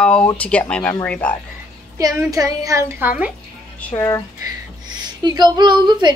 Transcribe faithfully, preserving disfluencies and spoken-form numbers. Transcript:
How to get my memory back. Do you want me to tell you how to comment? Sure. You go below the video.